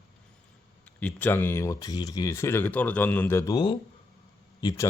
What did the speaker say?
입장이 어떻게 이렇게 세력이 떨어졌는데도 입장.